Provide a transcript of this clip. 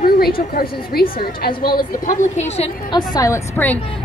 Through Rachel Carson's research, as well as the publication of Silent Spring.